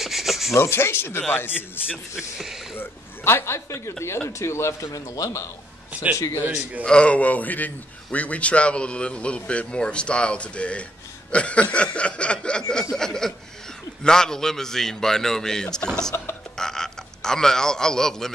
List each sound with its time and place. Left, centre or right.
0.0 s rub: centre
0.6 s speech: left
1.5 s speech: centre
2.7 s speech: left
5.1 s a man's voice: left
6.8 s a man's voice: centre